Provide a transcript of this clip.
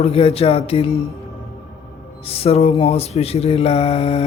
गुडघ्याच्या आतील सर्व मांसपेशी रिलॅक्स.